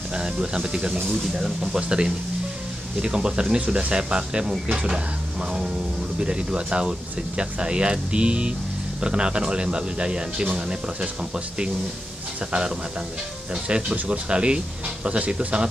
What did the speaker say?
2-3 minggu di dalam komposter ini. Jadi komposter ini sudah saya pakai mungkin sudah mau lebih dari 2 tahun sejak saya diperkenalkan oleh Mbak Wildayanti mengenai proses composting skala rumah tangga. Dan saya bersyukur sekali proses itu sangat